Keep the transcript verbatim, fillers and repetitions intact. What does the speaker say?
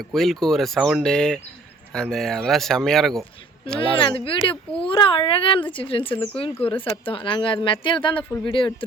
குயில் கூவுற சவுண்டு அந்த அதெல்லாம் செம்மையாக இருக்கும். ம், அந்த வீடியோ பூரா அழகாக இருந்துச்சு ஃப்ரெண்ட்ஸ். அந்த குயில் கூவுற சத்தம். நாங்கள் அது மெத்தையில தான் அந்த ஃபுல் வீடியோ எடுத்து.